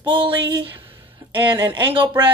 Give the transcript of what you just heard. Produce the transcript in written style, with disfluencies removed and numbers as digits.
Spoolie and an angle brush.